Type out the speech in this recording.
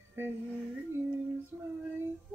Where is my